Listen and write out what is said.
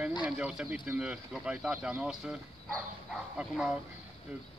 Eveniment deosebit în localitatea noastră. Acum.